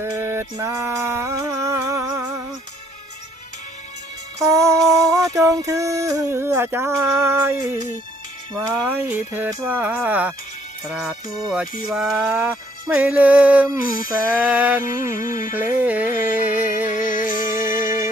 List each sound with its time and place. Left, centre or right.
0.0 s music: centre
4.4 s a sound: centre
4.8 s music: centre
5.1 s a sound: centre
10.8 s music: centre
11.3 s a sound: centre
11.9 s music: centre
13.9 s music: left
14.4 s music: centre
15.2 s music: left
15.5 s music: centre
16.9 s music: left